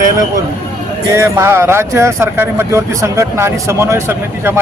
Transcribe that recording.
हे राज्य सरकारी मध्यवर्ती संघटना आणि समन्वय समितीच्या.